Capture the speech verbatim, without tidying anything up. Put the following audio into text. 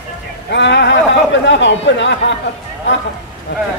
啊！笨啊，好笨啊！啊！